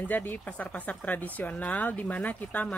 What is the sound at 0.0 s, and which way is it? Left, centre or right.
Speech, left.